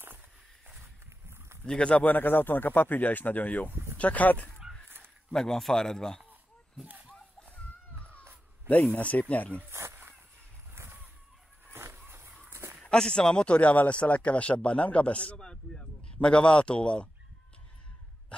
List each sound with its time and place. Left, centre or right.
1.6 s speech: centre
2.0 s speech: left
4.8 s a sound: right
5.3 s a man's voice: centre
8.6 s speech: left
9.7 s a sound: right
12.9 s speech: centre